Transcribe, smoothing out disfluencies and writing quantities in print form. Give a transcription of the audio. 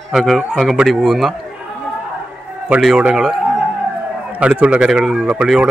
അകമ്പടി പോകുന്ന പള്ളിയോടങ്ങൾ, അടുത്തുള്ള കരകളിൽ നിന്നുള്ള പള്ളിയോട.